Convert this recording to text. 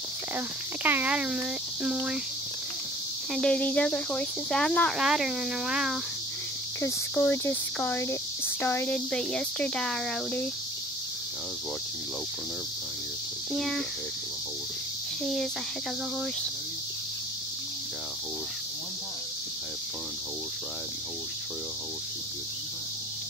So I kind of ride her more and do these other horses. I've not ride her in a while because school just started, but yesterday I rode her. I was watching you lope and everything yesterday. Yeah. She's a heck of a horse. She is a heck of a horse. Guy horse, have fun horse, riding horse, trail horse, she's good.